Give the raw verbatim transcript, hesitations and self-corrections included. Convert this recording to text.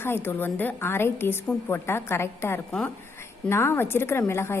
மிளகாய் தூள் வந்து அரை டீஸ்பூன் போட்டால் கரெக்டாக இருக்கும். நான் வச்சுருக்கிற மிளகாய்.